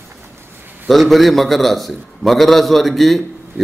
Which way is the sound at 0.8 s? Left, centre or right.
Centre.